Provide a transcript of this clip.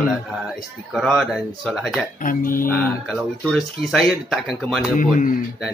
Solat istikharah dan solat hajat. Amin. Kalau itu rezeki saya, dia tak akan ke mana pun. Dan